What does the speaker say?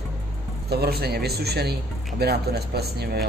100% vysušený, aby nám to nesplesnivělo.